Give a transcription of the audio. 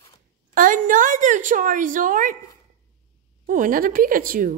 Another Charizard. Oh, another Pikachu.